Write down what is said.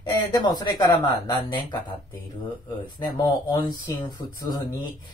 でもそれからまあ何年か経っているですね。もう音信不通に。